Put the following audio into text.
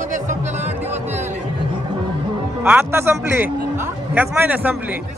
आता संपली, ह्याच महिन्यात संपली.